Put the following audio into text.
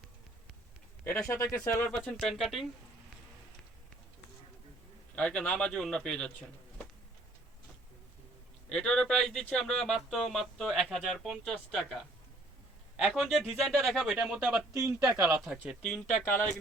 এটার সাথে একটা সালোয়ার পাচ্ছেন প্যান্ট কাটিং, আর একটা নামাজি ওড়না পেয়ে যাচ্ছেন। এটারও প্রাইস দিচ্ছি আমরা মাত্র মাত্র 1050 টাকা। এখন যে ডিজাইনটা দেখাবো এটার মধ্যে আবার তিনটা কালার থাকছে, তিনটা কালার।